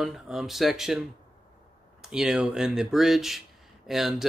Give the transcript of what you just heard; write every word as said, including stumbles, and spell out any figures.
um, section, you know, and the bridge. And